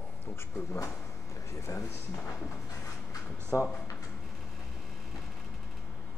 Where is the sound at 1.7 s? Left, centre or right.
Left.